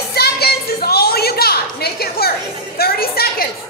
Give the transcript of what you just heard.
Seconds is all you got. Make it work. 30 seconds.